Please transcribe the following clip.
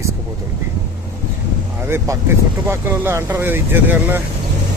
తీసుకుపోతారు. అదే పక్క చుట్టుపక్కల వాళ్ళు అంటారు కదా ఇజ్జత్ కన్నా.